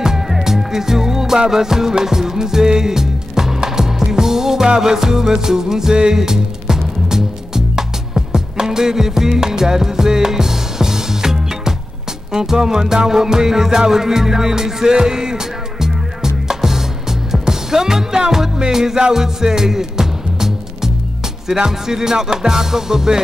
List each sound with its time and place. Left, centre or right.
0.0 s music: centre